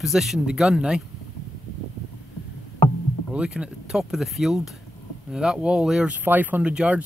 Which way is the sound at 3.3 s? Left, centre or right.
Centre.